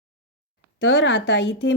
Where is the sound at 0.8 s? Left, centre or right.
Left.